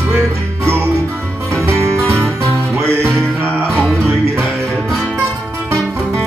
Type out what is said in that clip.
Where'd you go when I only had?